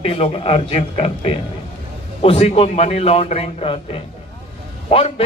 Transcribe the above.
लोग अर्जित करते हैं, उसी को मनी लॉन्ड्रिंग कहते हैं। और।